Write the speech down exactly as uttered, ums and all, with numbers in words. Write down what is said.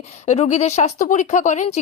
রোগীদের স্বাস্থ্য পরীক্ষা করেন।